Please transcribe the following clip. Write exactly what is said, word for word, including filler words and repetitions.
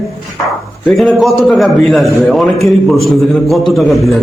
তো এখানে কত টাকা বিল আসবে? অনেকেরই প্রশ্ন, এখানে কত টাকা বিল আসবে?